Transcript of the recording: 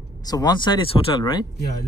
So one side is hotel, right? Yeah.